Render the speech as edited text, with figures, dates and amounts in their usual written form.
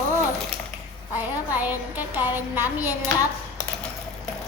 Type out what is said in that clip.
ใส่เข้าไปมันก็กลายเป็นน้ำเย็นแล้วครับ